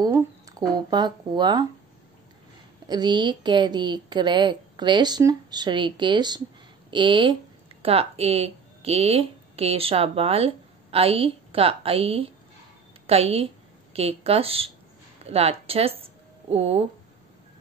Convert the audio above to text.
Copa कुआ, री के री क्रे कृष्ण श्री कृष्ण, ए का ए के केशा बाल, आई का आई कई केकश राक्षस, ओ।